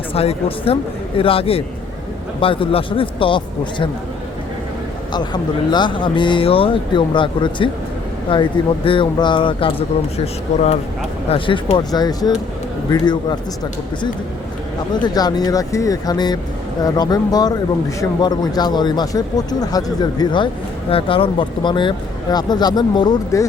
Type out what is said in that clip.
সাই করছেন, এর আগে বায়তুল্লাহ শরীফ তওয়াফ করছেন। আলহামদুলিল্লাহ, আমিও একটি ওমরা করেছি। ইতিমধ্যে ওমরা কার্যক্রম শেষ করার শেষ পর্যায়ে এসে ভিডিও করার চেষ্টা করতেছি। আপনাদের জানিয়ে রাখি, এখানে নভেম্বর এবং ডিসেম্বর এবং জানুয়ারি মাসে প্রচুর হাজিদের ভিড় হয়, কারণ বর্তমানে আপনারা জানেন মরুর দেশ।